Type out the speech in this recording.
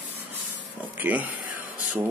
Okay, so.